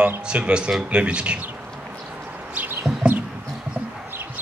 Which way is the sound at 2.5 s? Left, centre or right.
Right.